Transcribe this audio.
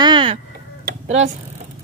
Nah, terus.